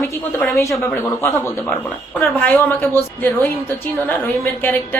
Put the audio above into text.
আমি কি করতে পারি, আমি এইসব ব্যাপারে কোনো কথা বলতে পারবো না। ওনার ভাইও আমাকে বলছে যে রহিম তো চিনো না, রহিমের ক্যারেক্টার।